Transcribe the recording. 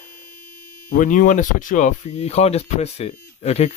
When you want to switch it off, you can't just press it, okay?